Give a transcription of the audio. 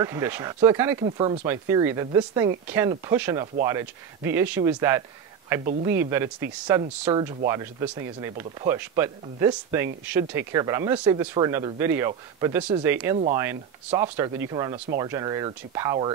Conditioner. So that kind of confirms my theory that this thing can push enough wattage. The issue is that I believe that it's the sudden surge of wattage that this thing isn't able to push, but this thing should take care of it. I'm going to save this for another video, but this is a inline SoftStart that you can run on a smaller generator to power